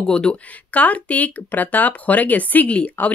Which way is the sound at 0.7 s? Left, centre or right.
Left.